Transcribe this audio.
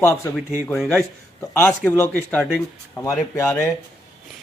आप सभी ठीक होंगे गाइस। तो आज के ब्लॉग की स्टार्टिंग हमारे प्यारे।